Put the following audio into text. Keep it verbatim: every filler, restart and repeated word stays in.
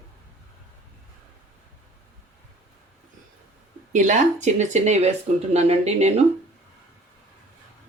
ఇలా చిన్న చిన్నవి వేసుకుంటున్నానండి నేను.